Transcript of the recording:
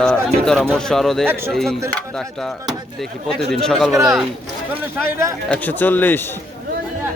মিতরা মৎস্য আড়তে এই ডাকটা দেখি প্রতিদিন সকালবেলা। এই 140।